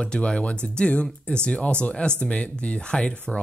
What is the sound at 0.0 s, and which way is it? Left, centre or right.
Speech, centre.